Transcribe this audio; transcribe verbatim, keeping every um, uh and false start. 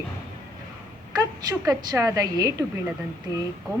ಕಚ್ಚು ಕಚ್ಚಾದ ಏಟು ಬೀಳದಂತೆ.